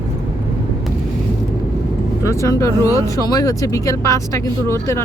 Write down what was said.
প্রচন্ড রোদ, সময় হচ্ছে বিকেল 5টা, কিন্তু রোদের।